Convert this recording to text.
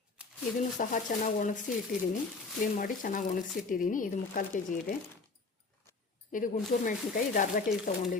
ಇದನ್ನು ಸಹ ಚೆನ್ನಾಗಿ ಒಣಗಿಸಿ ಇಟ್ಟಿದ್ದೀನಿ. ಕ್ಲೀನ್ ಮಾಡಿ ಚೆನ್ನಾಗಿ ಒಣಗಿಸಿ ಇಟ್ಟಿದ್ದೀನಿ. ಇದು 3/4 ಕೆಜಿ ಇದೆ. ಇದು ಗುಂಟೂರು ಮೆಣಸಿನ್ಕಾಯಿ, ಇದು ಅರ್ಧ ಕೆಜಿ ತೊಗೊಂಡಿದ್ದೀನಿ.